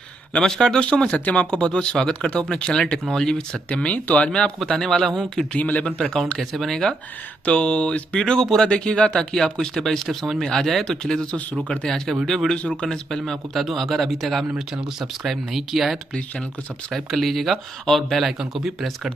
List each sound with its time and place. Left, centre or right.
0.4 s speech: centre
4.6 s speech: centre
5.5 s speech: left
5.9 s speech: centre
7.4 s speech: left; by 18.3 s centre
18.4 s speech: centre